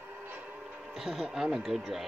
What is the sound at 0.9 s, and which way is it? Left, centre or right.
Speech, centre.